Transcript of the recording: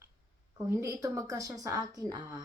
Kung hindi ito magkasya sa akin,